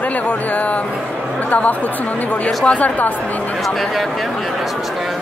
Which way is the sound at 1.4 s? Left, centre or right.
Left.